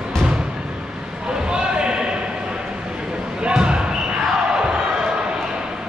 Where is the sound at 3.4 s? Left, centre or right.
Right.